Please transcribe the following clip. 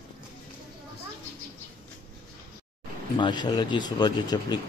माशाअल्लाह जी, सुबह जो चपली।